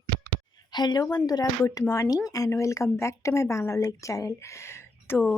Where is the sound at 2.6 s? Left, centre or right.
Left.